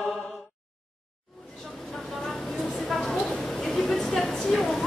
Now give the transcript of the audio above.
Des gens qui marchent dans la rue, on ne sait pas trop. Et puis petit à petit, on